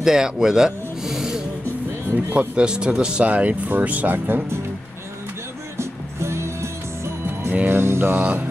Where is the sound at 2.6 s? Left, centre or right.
Centre.